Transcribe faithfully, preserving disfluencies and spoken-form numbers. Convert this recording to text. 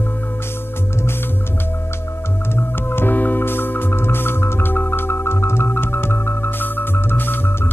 (no speech)